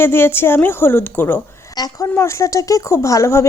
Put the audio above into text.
দিয়েছি আমি হলুদ গুঁড়ো। এখন মশলাটাকে খুব ভালোভাবে